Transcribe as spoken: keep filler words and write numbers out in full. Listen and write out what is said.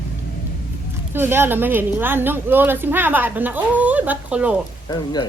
ซื้อแล้วแล้วมาเห็นอีกร้านนึงโลละสิบห้าบาทปะนะโอ้ยบัตรโคโล เอ้ยใหญ่